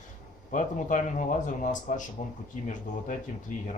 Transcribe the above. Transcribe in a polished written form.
Поэтому timing analyzer надо сказать, чтобы он пути между вот этим триггером.